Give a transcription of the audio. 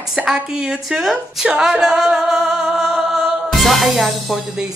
Sa aking YouTube channel! So ayan, for today's